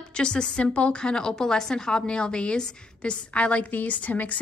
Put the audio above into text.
Just a simple kind of opalescent hobnail vase. I like these to mix